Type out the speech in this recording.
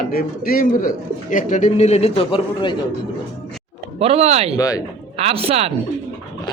ডিম ডিম একটা ডিম নিলে নিতে পারবো, রাইখাও দিতে পারবো। বড় ভাই। ভাই। আফসান।